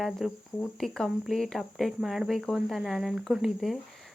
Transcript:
ಅದ್ರ ಪೂರ್ತಿ complete update ಮಾಡಬೇಕು ಅಂತ ನಾನು ಅಂದ್ಕೊಂಡಿದ್ದೆ.